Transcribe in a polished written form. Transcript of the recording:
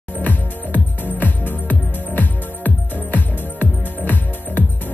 (no speech)